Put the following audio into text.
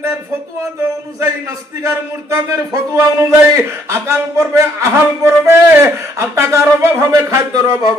ফতোয়া অনুযায়ী, নাস্তিক আর মুরতাদের ফতোয়া অনুযায়ী আকাল পড়বে, আহাল পড়বে, আর টাকার অভাব হবে, খাদ্যের অভাব।